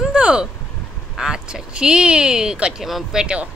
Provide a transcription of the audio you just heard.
আচ্ছা ঠিক আছে, আমার পেটে।